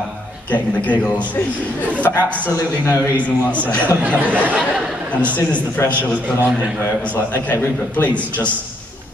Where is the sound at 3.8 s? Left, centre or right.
Right.